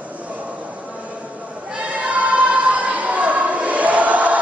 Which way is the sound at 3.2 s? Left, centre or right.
Right.